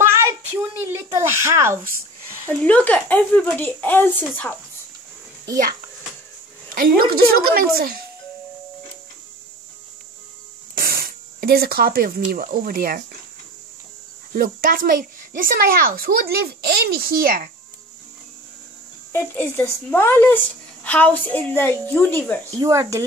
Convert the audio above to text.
My puny little house. And look at everybody else's house. Yeah. And look, just look at my. There's a copy of me over there. Look, this is my house. Who would live in here? It is the smallest house in the universe. You are the